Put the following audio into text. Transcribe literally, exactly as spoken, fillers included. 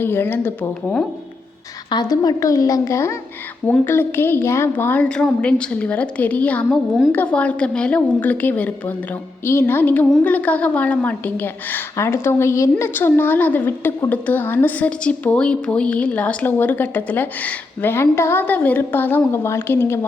இழந்து போகும். அது மட்டும் இல்லைங்க, உங்களுக்கே ஏன் வாழ்கிறோம் அப்படின்னு சொல்லி வர தெரியாமல் உங்கள் வாழ்க்கை மேலே உங்களுக்கே வெறுப்பு வந்துடும். ஏன்னா நீங்கள் உங்களுக்காக வாழ மாட்டீங்க. அடுத்தவங்க என்ன சொன்னாலும் அதை விட்டு கொடுத்து அனுசரித்து போய் போய் லாஸ்ட்டில் ஒரு கட்டத்தில் வேண்டாத வெறுப்பாக தான் உங்கள் வாழ்க்கையை நீங்கள்.